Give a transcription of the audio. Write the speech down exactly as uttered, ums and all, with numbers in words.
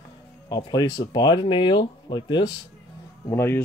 I'll place it by the nail like this. When I use